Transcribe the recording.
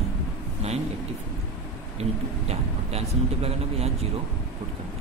984 into 10 और 10 से multiply करने पर यहाँ 0 पुट करना है।